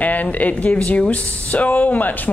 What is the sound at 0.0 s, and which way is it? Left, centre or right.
Speech, left.